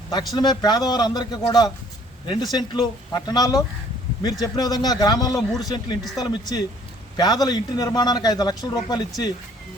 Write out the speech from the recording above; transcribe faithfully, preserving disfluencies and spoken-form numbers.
తక్షణమే పేదవారు అందరికీ కూడా రెండు సెంట్లు పట్టణాల్లో, మీరు చెప్పిన విధంగా గ్రామాల్లో మూడు సెంట్లు ఇంటి స్థలం ఇచ్చి పేదల ఇంటి నిర్మాణానికి ఐదు లక్షల రూపాయలు ఇచ్చి.